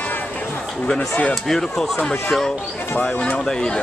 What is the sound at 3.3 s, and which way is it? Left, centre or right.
Speech, centre.